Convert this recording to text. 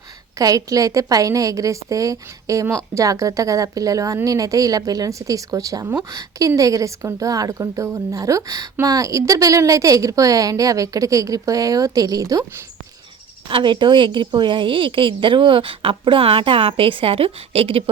కైట్లు అయితే పైన ఎగిరేస్తే ఏమో జాగ్రత్త కదా పిల్లలు అని నేనైతే ఇలా బెలూన్స్ తీసుకొచ్చాము. కింద ఎగిరేసుకుంటూ ఆడుకుంటూ ఉన్నారు. మా ఇద్దరు బెలూన్లు అయితే ఎగిరిపోయాయండి. అవి ఎక్కడికి ఎగిరిపోయాయో తెలీదు, అవి ఎటో ఎగిరిపోయాయి. ఇక ఇద్దరు అప్పుడు ఆట ఆపేశారు.